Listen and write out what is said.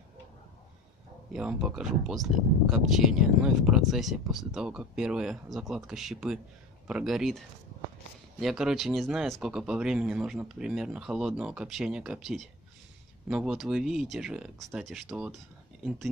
Я вам покажу после копчения. Ну и в процессе, после того, как первая закладка щепы прогорит. Я, короче, не знаю, сколько по времени нужно примерно холодного копчения коптить. Но вот вы видите же, кстати, что вот.